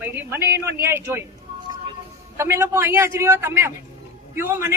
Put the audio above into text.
મને એનો ન્યાય જોઈએ. તમે લોકો અહીંયા જ રહ્યો, તમે કયો મને.